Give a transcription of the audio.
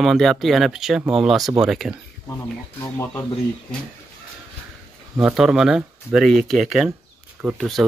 Deyapti, yana picha muomalasi bor ekan. Mana motor 1.2. Motor mana 1.2 ekan. Ko'rib tursa.